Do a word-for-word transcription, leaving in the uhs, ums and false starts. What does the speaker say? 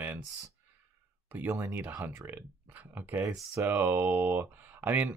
But you only need a hundred. Okay, so I mean,